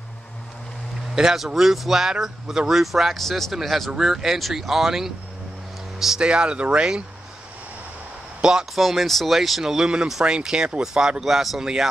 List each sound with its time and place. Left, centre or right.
1.1 s speech: centre
8.4 s speech: centre
8.7 s speech: centre